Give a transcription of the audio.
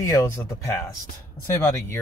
Videos of the past, let's say about a year.